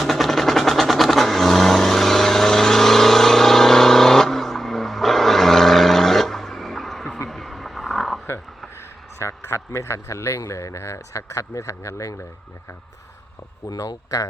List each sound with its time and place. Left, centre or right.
0.0 s vehicle: centre
7.3 s a sound: centre
9.1 s speech: left
13.7 s speech: left